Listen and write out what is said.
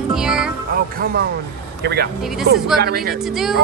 Here. Oh, come on. Here we go. Maybe this is what we needed to do.